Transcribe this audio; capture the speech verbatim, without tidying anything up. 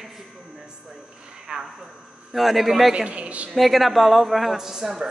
People miss like half of No, and they'd be making, making up all over, huh? Well, it's December.